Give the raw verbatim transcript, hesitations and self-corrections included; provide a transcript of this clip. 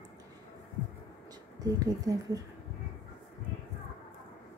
देख लेते हैं फिर।